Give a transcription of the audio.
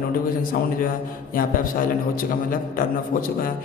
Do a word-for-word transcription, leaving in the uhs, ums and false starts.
Notification sound जो है यहाँ पे अब साइलेंट हो चुका है, मतलब टर्न ऑफ हो चुका है।